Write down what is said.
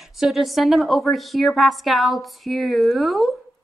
So just send them over here, Pascal, to...